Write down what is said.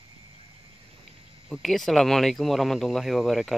Oke, assalamualaikum warahmatullahi wabarakatuh.